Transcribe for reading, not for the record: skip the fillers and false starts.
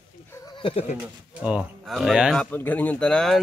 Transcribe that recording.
Oh, so ayan. Hapon ganun yung tanan.